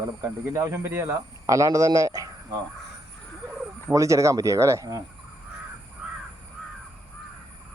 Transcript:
കണ്ടിക്കിന്റെ ആവശ്യം വരികയല്ല. അല്ലാണ്ട് തന്നെ പൊളിച്ചെടുക്കാൻ പറ്റിയേക്കും അല്ലേ? ആ.